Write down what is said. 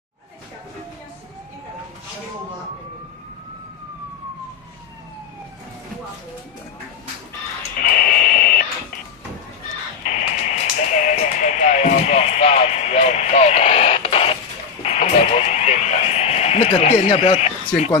那个电要不要先关？